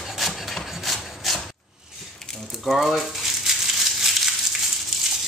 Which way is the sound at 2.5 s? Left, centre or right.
Centre.